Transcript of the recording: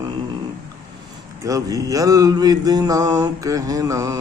कभी अलविदा ना कहना।